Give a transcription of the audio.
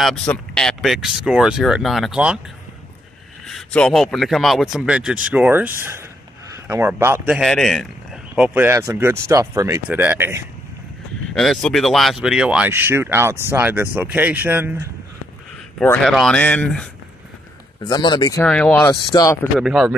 Some epic scores here at 9 o'clock. So I'm hoping to come out with some vintage scores. And we're about to head in. Hopefully I have some good stuff for me today. And this will be the last video I shoot outside this location before I head on in, because I'm going to be carrying a lot of stuff. It's going to be hard for me.